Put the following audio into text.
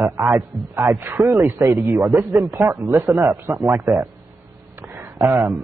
I truly say to you, or this is important, listen up, something like that.